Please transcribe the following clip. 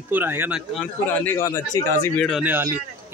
कानपुर आएगा ना, कानपुर आने के बाद अच्छी खासी भीड़ होने वाली।